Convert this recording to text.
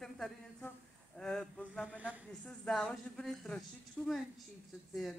Tady něco poznamenat. Mně se zdálo, že byly trošičku menší přeci jen.